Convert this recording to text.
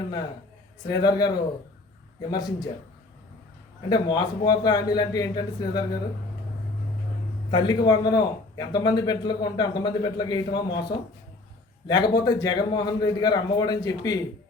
నిన్న శ్రీధర్ గారు విమర్శించారు. అంటే మోసపోత హామీలు అంటే ఏంటంటే శ్రీధర్ గారు, తల్లికి వందనం ఎంతమంది బిడ్డలకు ఉంటే అంతమంది బిడ్డలకు వేయటమా మోసం, లేకపోతే జగన్మోహన్ రెడ్డి గారు అమ్మఒడని చెప్పి